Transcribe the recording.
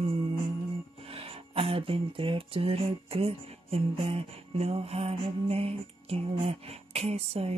I've been through to the good and bad, know how to make you laugh. Okay, so.